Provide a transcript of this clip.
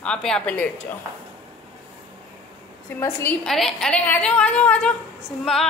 आप यहाँ पे लेट जाओ। सिम्बा स्लीप, अरे अरे आ जाओ आ जाओ आ जाओ सिम्बा।